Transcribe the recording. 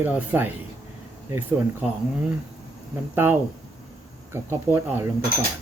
เราใส่ ในส่วนของ น้ำเต้า กับข้าวโพดอ่อนลงไปก่อน